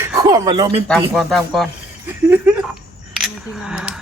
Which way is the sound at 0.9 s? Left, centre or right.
Centre.